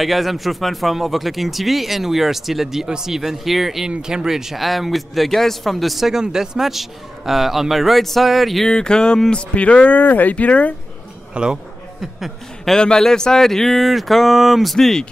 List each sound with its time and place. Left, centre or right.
0.0 s speech: centre
8.7 s speech: centre
11.3 s a sound: centre
12.7 s speech: centre